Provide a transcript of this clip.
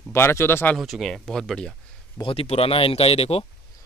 12-14 साल हो चुके हैं। बहुत बढ़िया, बहुत ही पुराना है इनका ये देखो।